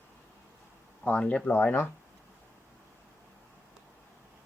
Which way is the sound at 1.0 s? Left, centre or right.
Left.